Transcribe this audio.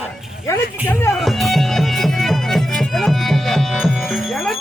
எனக்கு கல்யாணம், எனக்கு கல்யாணம், எனக்கு கல்யாணம், எனக்கு.